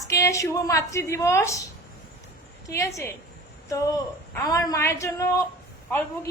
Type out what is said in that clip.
আজকে শুভ মাতৃ দিবস, ঠিক আছে? তো আমার মায়ের জন্য অল্প।